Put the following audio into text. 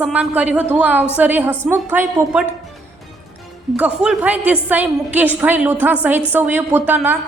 સન્માન કર્યું હતું. આ અવસરે હસમુખભાઈ પોપટ, ગફુલભાઈ દેસાઈ, મુકેશભાઈ લોધા સહિત સૌએ પોતાના.